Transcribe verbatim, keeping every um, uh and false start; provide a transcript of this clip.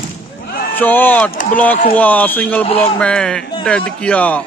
Shot block हुआ, single block में dead किया।